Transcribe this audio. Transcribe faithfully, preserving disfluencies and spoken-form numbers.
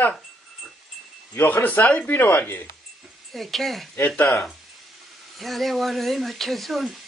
Yoxını sahip bino var ki. Eke. Eta. Yani var mı çözün.